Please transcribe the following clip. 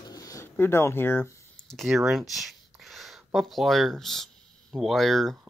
Go down here, gear wrench, my pliers, wire.